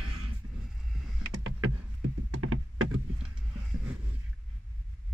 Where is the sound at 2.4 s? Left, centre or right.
Right.